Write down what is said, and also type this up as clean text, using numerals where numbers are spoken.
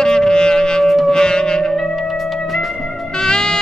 (no speech)